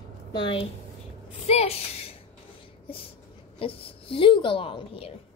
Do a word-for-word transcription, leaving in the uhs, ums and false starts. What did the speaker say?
My fish is, is Zoogalong here.